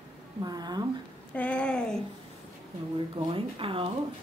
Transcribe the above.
Mom. Hey. And we're going out.